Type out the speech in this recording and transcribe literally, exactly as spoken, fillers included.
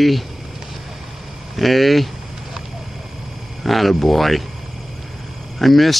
Hey, atta boy. I miss.